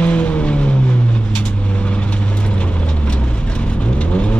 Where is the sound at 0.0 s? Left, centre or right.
Left.